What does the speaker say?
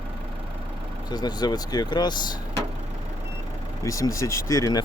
Це значить заводський окрас. 84 не.